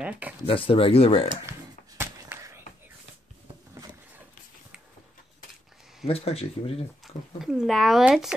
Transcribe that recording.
That's the regular rare. Next pack, Jakey. What do you do? Go, go. Mallet.